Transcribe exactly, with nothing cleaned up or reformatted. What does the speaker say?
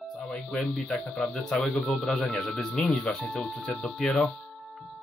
Całej głębi tak naprawdę całego wyobrażenia, żeby zmienić właśnie te uczucia dopiero.